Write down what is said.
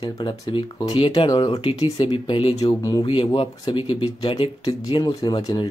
पर आप सभी को थिएटर और OTT से भी पहले जो मूवी है वो आप सभी के बीच direct GN cinema channel.